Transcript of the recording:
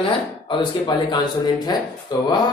है और उसके पहले कॉन्सोनेंट है तो वह।